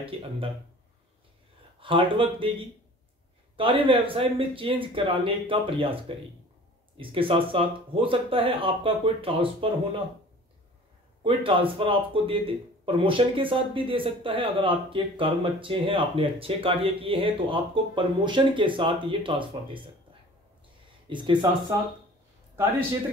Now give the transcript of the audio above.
के अंदर हार्डवर्क देगी, कार्य व्यवसाय में चेंज कराने का प्रयास करेगी। इसके साथ साथ हो सकता है आपका कोई ट्रांसफर होना हो, कोई ट्रांसफर आपको दे दे, प्रमोशन के साथ भी दे सकता है। अगर आपके कर्म अच्छे हैं, आपने अच्छे कार्य किए हैं तो आपको प्रमोशन के साथ ये ट्रांसफर दे सकता है। इसके साथ साथ कार्य क्षेत्र।